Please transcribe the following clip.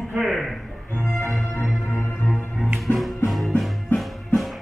Köln.